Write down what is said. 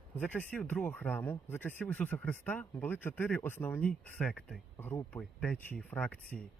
За часів другого храму, за часів Ісуса Христа були чотири основні секти, групи, течії, фракції.